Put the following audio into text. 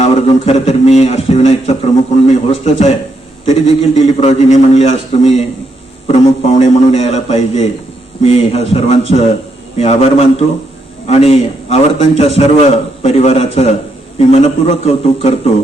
आवर्जून, खरं तर मी अष्टविनायकचा प्रमुख म्हणून मी होस्टच आहे, तरी देखील दिलीपरावजींनी म्हणले आज तुम्ही प्रमुख पाहुणे म्हणून यायला पाहिजे. मी ह्या सर्वांचं मी आभार मानतो आणि आवर्तनच्या सर्व परिवाराचं मी मनपूर्वक कौतुक करतो.